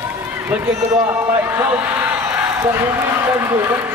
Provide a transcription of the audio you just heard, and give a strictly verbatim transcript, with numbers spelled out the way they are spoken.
Berkeng kedua baik jauh. Terhubung dan juga.